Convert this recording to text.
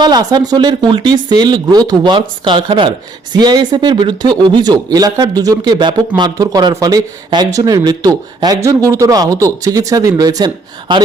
আসানসোলের Kulti sell growth works কারখানার CISF এর বিরুদ্ধে অভিযোগ, এলাকার দুজনকে ব্যাপক মারধর করার ফলে একজনের মৃত্যু, একজন গুরুতর আহত, চিকিৎসাধীন রয়েছেন। আর